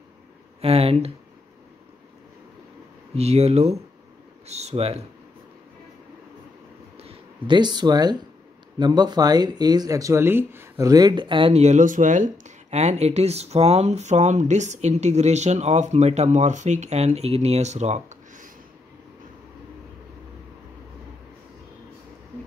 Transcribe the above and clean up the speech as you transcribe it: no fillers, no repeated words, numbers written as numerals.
and yellow soil. This soil number 5 is actually red and yellow soil, and it is formed from disintegration of metamorphic and igneous rock.